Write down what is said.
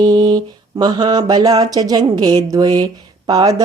महाबला च जङ्घे द्वे। पाद।